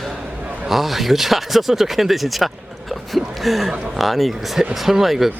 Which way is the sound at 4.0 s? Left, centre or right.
Centre.